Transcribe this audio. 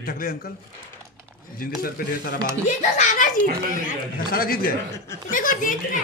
टकले uncle जिनके sir पे ढेर सारा बाल। ये तो सारा जीत गए। सारा जीत गए। देखो देख।